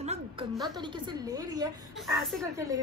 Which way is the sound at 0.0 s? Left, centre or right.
Centre.